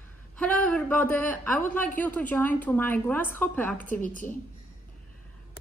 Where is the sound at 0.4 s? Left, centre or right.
Centre.